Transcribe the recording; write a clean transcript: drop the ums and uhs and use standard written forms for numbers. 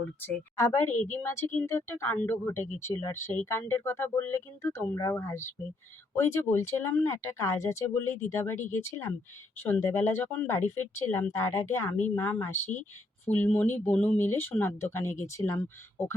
করছে। আবার এরই মাঝে কিন্তু একটা কাণ্ড ঘটে গেছিল, আর সেই কাণ্ডের কথা বললে কিন্তু তোমরাও হাসবে। ওই যে বলছিলাম না একটা কাজ আছে বলেই দিদাবাড়ি গেছিলাম, সন্ধেবেলা যখন বাড়ি ফিরছিলাম তার আগে আমি, মা, মাসি, ফুলমণি, বনু মিলে সোনার দোকানে গেছিলাম। ওখানে।